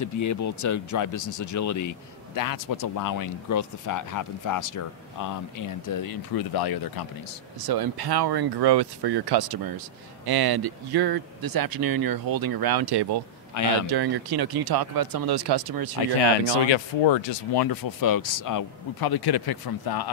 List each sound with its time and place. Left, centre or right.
0.0 s speech: left
7.6 s speech: right
16.6 s speech: left